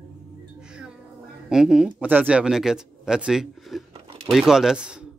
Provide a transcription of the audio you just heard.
What else you have in your kit? Let's see. What do you call this?